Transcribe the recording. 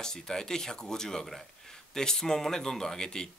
していただいて、150話ぐらいで質問もねどんどん上げていっ